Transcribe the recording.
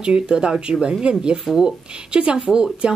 局得到指纹认别服务。这项服务将。